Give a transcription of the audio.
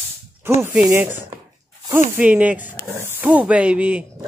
Pooh Phoenix. Pooh Phoenix. Pooh baby.